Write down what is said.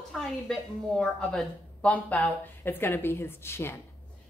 Tiny bit more of a bump out, it's going to be his chin.